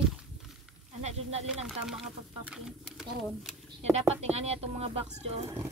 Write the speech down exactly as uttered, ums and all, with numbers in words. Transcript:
Ana jud na lin ang tama nga pagpacking. Karon. Ya dapat ting ani atong mga box jo.